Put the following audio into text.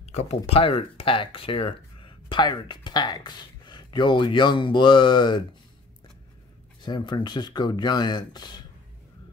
Couple pirate packs here. Pirates packs. Joel Youngblood. San Francisco Giants.